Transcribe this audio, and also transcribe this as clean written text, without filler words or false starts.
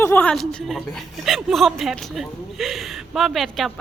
มื่อวาน หม้อแบต หม้อแบต หม้อแบตกับ